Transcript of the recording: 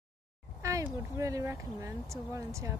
I would really recommend to volunteer.